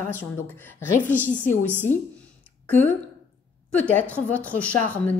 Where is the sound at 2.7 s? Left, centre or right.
Centre.